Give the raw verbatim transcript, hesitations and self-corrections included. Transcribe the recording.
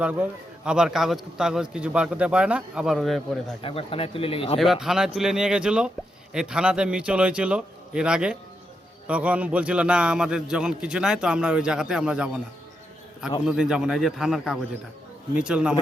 বার করবো। আবার কাগজ টাগজ কিছু বার করতে পারে না, আবার ওইভাবে পড়ে থাকে। একবার থানায় তুলে লেগেছে। এবার থানায় তুলে নিয়ে গেছিলো, এই থানাতে মিচল হয়েছিল এর আগে, তখন বলছিল না আমাদের যখন কিছু নাই তো আমরা ওই জায়গাতে আমরা যাব না, আর কোনোদিন যাবো না। এই যে থানার কাগজ, এটা মিচল নামা।